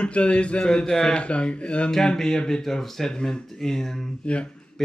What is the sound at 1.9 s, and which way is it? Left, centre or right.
Speech, centre.